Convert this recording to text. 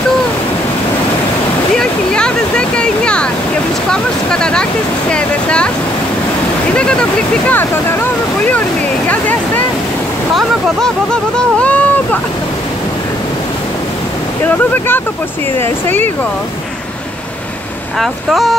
2019 και βρισκόμαστε στους καταράκτες της Έδεσσας. Είναι καταπληκτικά, το νερό με πολύ ορμή. Για δέστε, πάμε από εδώ, από εδώ, από εδώ, όπα! Και θα δούμε κάτω πώς είναι, σε λίγο. Αυτό.